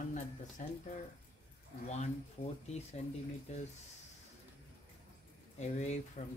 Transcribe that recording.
One at the center, 140 centimeters away from